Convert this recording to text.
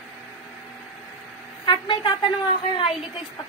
At may tatanong ako kay Riley guys.